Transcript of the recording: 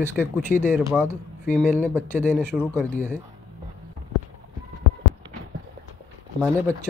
इसके कुछ ही देर बाद फीमेल ने बच्चे देने शुरू कर दिए थे। मैंने बच्चे।